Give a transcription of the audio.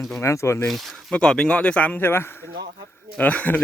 ตรงนั้นส่วนหนึ่งเมื่อก่อนเป็นเงาะด้วยซ้ำใช่ปะ เป็นเงาะครับ เออ